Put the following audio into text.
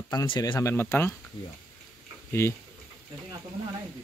Meteng jere sampean meteng. Iya. Iki.